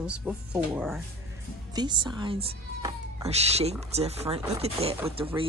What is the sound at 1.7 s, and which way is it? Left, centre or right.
Speech, centre.